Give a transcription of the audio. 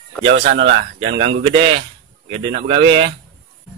Jauh sano lah, jangan ganggu Gede. Gede nak begawe, eh.